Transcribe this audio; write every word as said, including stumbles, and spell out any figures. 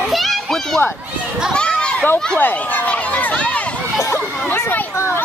With what? Go play.